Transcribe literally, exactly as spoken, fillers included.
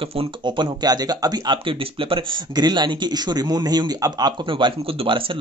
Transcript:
Phone open होकर आ जाएगा। अभी आपके डिस्प्ले पर ग्रिल लाइनिंग की इशू रिमूव नहीं होंगी। अब आपको अपने मोबाइल फोन को दोबारा से।